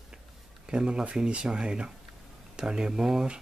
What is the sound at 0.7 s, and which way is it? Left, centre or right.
Speech, centre.